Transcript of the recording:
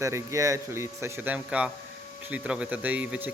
4G, czyli C7, 3-litrowy TDI, wyciek.